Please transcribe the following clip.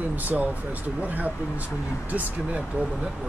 Himself as to what happens when you disconnect all the network.